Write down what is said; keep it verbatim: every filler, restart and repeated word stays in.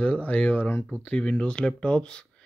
I have around two three Windows laptops.